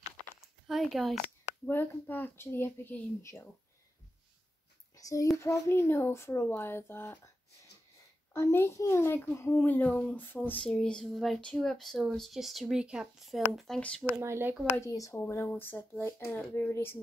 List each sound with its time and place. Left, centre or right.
0.7 s speech: centre
1.7 s speech: left
4.9 s a child's voice: left
8.3 s speech: left
9.7 s speech: centre
10.7 s a sound: centre
11.6 s speech: centre
13.7 s a sound: centre
14.2 s speech: right
14.8 s speech: left